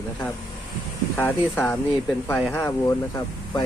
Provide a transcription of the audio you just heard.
นะครับ ขาที่ 3 นี่เป็นไฟ 5 โวลต์นะครับ ไฟ